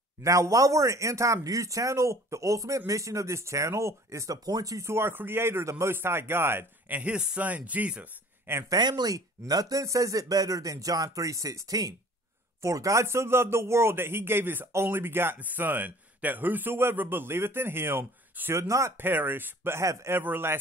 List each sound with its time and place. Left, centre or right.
0.2 s speech: right
7.0 s speech: centre
8.7 s a man's voice: right
18.6 s speech: right
18.9 s a man's voice: right
19.8 s a man's voice: right